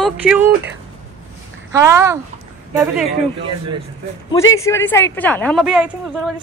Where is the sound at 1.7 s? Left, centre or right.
Centre.